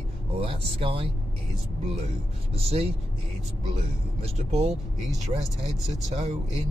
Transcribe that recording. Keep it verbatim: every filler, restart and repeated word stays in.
Oh, that sky is blue. The sea, it's blue. Mister Paul, he's dressed head to toe in